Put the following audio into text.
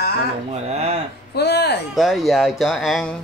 Đói bụng rồi đó. Phương ơi. Tới giờ cho ăn.